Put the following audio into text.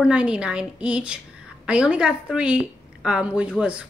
$4.99 each. I only got three, which was